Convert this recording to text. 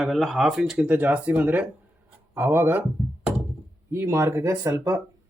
ಆಗಲ್ಲ. ಹಾಫ್ ಇಂಚ್ಗಿಂತ ಜಾಸ್ತಿ ಬಂದರೆ ಆವಾಗ ಈ ಮಾರ್ಕ್ಗೆ ಸ್ವಲ್ಪ.